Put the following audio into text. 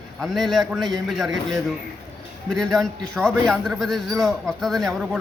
అన్నయ్య లేకుండా ఏమీ జరగట్లేదు. మీరు ఇలాంటి శోభ ఈ ఆంధ్రప్రదేశ్లో వస్తుందని ఎవరు కూడా.